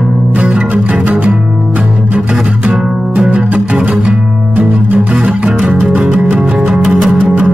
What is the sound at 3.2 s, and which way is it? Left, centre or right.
Music, centre.